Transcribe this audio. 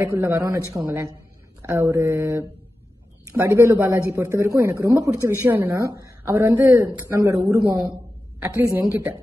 கதைக்குள்ள வரோம்னு வச்சுக்கோங்களேன். ஒரு வடிவேலு பாலாஜி பொறுத்த வரைக்கும் எனக்கு ரொம்ப பிடிச்ச விஷயம் என்னன்னா, அவர் வந்து நம்மளோட உருவம், அட்லீஸ்ட் என்கிட்ட.